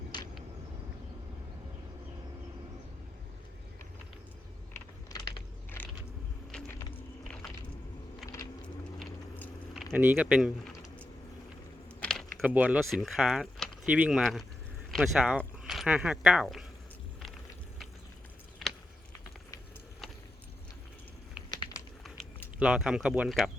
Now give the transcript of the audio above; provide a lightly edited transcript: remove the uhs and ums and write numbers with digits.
อันนี้ก็เป็น ขบวนรถสินค้าที่วิ่งมา เมื่อเช้า 559 รอทำขบวนกลับ